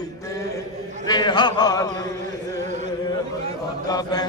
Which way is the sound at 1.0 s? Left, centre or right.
Centre.